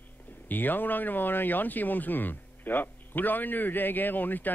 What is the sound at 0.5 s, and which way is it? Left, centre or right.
Speech, left.